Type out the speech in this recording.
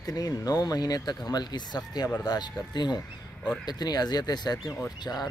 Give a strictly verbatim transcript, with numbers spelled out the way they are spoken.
इतनी नौ महीने तक हमल की सख्तियाँ बर्दाश्त करती हूँ और इतनी अजियतें सहती हूँ और चार।